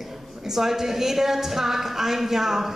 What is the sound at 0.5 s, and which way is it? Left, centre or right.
A woman's voice, centre.